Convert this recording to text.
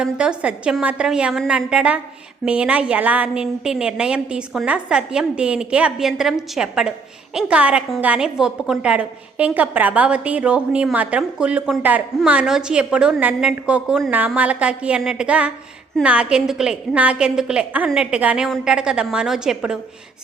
సత్యం మాత్రం ఏమన్నా అంటాడా? మీనా ఎలాంటి నిర్ణయం తీసుకున్నా సత్యం దేనికే అభ్యంతరం చెప్పడు. ఇంకా ఆ రకంగానే ఒప్పుకుంటాడు. ఇంకా ప్రభావతి, రోహిణి మాత్రం కుళ్ళుకుంటారు. మనోజ్ ఎప్పుడు నన్నంటుకోకు నా మాలకాకి అన్నట్టుగా నాకెందుకులే నాకెందుకులే అన్నట్టుగానే ఉంటాడు కదా మనోజ్ ఎప్పుడు.